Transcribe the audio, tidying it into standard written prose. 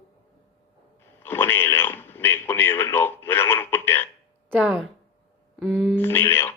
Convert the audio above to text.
ก็บ่แน่แล้ว เลขคนนี้มันออกเหมือนวันพุธเนี่ย จ้า นี่แล้ว